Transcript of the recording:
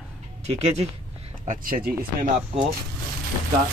ठीक है जी। अच्छा जी, इसमें मैं आपको इसका